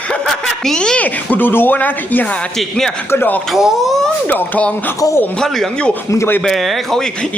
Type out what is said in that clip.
นี่กูดูๆนะอีหาจิกเนี่ยก็ดอกทองดอกทองเขาห่มผ้าเหลืองอยู่ มึงจะไปแบเขาอีก